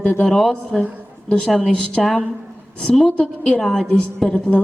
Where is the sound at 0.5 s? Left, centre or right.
Centre.